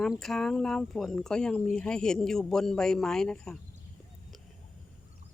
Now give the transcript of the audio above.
น้ำค้างน้ำฝนก็ยังมีให้เห็นอยู่บนใบไม้นะคะ